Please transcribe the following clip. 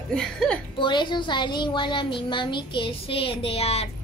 Por eso salí igual a mi mami que es de arte.